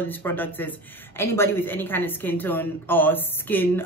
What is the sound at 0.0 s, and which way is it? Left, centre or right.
Speech, centre.